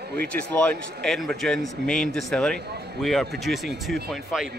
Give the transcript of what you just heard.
We just launched Edinburgh Gin's main distillery. We are producing 2.5